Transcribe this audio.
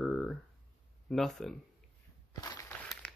Nothing.